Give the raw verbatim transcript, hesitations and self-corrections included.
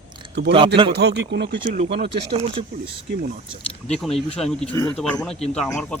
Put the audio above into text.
তো বললাম যে কোথাও কি কোনো কিছু লুকানোর চেষ্টা করছে পুলিশ, কি মনে হচ্ছে? দেখুন, এই বিষয়ে আমি কিছুই বলতে পারবো না, কিন্তু আমার কথা।